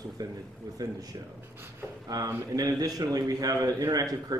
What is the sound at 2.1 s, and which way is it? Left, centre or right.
Speech, right.